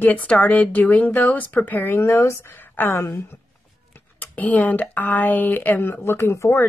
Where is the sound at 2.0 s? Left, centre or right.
Left.